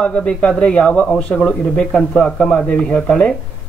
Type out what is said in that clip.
ಆಗಬೇಕಾದ್ರೆ ಯಾವ ಅಂಶಗಳು ಇರಬೇಕಂತ ಅಕ್ಕಮಹಾದೇವಿ ಹೇಳ್ತಾಳೆ.